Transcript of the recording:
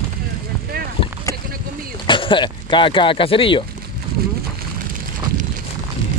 Caserillo.